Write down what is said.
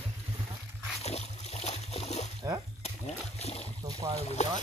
Eh? Yeah. So far we got.